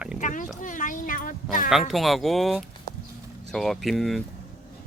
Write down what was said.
많이 모였다. 깡통 많이 나왔다. 깡통하고 저거 빈.